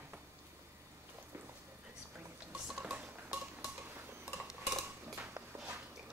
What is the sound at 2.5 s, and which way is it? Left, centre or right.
Dishes, centre.